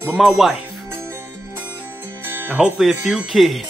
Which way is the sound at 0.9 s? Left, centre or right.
Right.